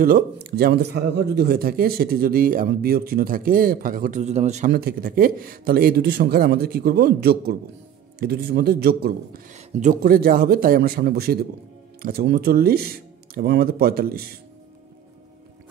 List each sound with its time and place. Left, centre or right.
0.0 s speech: right